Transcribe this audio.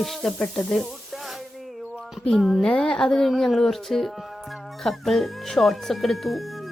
ഇഷ്ടപ്പെട്ടത്. പിന്നെ അത് കഴിഞ്ഞ് ഞങ്ങൾ കുറച്ച് കപ്പിൾ ഷോർട്സൊക്കെ എടുത്തു.